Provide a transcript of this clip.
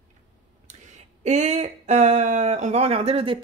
Et on va regarder le